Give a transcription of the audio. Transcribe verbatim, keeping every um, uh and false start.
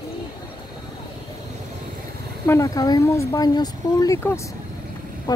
Bueno, acá vemos baños públicos.